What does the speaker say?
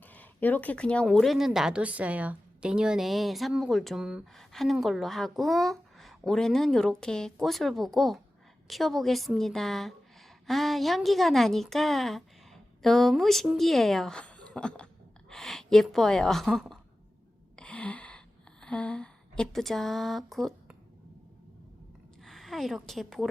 이렇게 그냥 올해는 놔뒀어요. 내년에 삽목을 좀 하는 걸로 하고 올해는 이렇게 꽃을 보고 키워보겠습니다. 아, 향기가 나니까 너무 신기해요. 예뻐요. 아, 예쁘죠? Good. 아, 이렇게 보라.